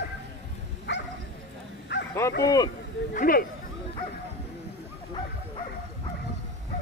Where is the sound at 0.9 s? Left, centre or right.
Left.